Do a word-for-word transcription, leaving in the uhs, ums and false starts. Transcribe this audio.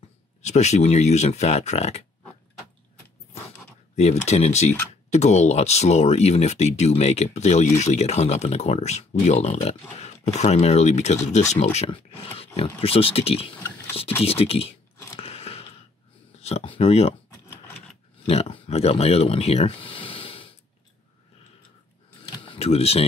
Especially when you're using Fat Track. They have a tendency to go a lot slower, even if they do make it, but they'll usually get hung up in the corners. We all know that. But primarily because of this motion. You know, they're so sticky. Sticky, sticky. So, here we go. Now, I got my other one here. Two of the same.